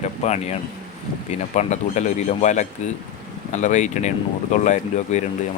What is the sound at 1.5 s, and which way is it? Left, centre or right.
Speech, left.